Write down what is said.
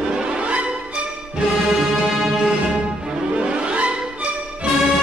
(no speech)